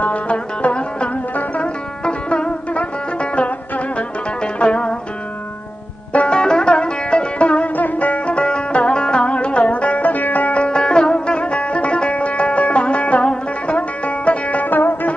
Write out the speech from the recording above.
(no speech)